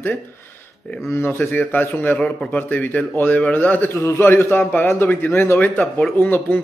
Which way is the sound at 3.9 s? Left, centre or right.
Left.